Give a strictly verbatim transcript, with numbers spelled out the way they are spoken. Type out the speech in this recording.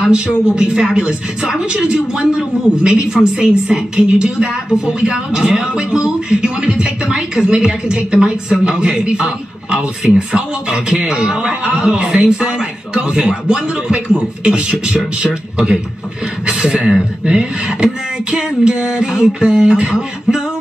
I'm sure will be fabulous. So I want you to do one little move, maybe from Same Scent. Can you do that before we go? Just Yeah. one quick move. You want me to take the mic? Because maybe I can take the mic so you Okay. can be free. Uh, I will sing a song. Oh, okay. Okay. All right. Okay. Same set? All right. Go Okay. for it. One little quick move. Uh, sure, sure, sure. Okay. Sam. And I can get it back. Oh, oh. No.